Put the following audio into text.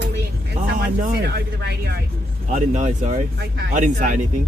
In and someone just said it over the radio. I didn't know, sorry. Okay. I didn't say anything.